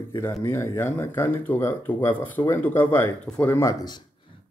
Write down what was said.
Η Κυρανία η Άννα κάνει αυτό είναι το καβάι, το φόρεμά της.